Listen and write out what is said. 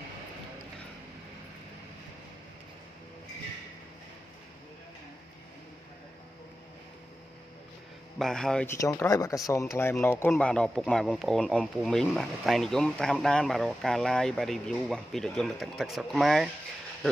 បាទហើយជាចុងក្រោយបាទក៏សូមថ្លែងអំណរគុណបាទដល់ពុកម៉ែបងប្អូនអ៊ំពូមីងបាទដែលតែនិយមតាមដានបាទរាល់ការ live បាទ review បាទពីរថយន្តទឹកទឹកស្រុកខ្មែរ។